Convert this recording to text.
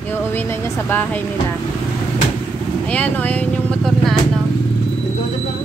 Iuwi na niya sa bahay nila. Ayan o, ayun yung motor na ano.